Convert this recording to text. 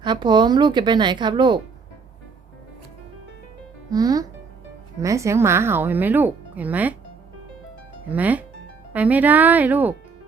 ครับผมลูกจะไปไหนครับลูก หืม เห็นไหมเสียงหมาเห่าเห็นไหมลูก เห็นไหม เห็นไหมไปไม่ได้ลูก